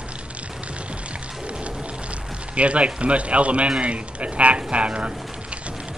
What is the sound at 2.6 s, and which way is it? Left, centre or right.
Speech, right.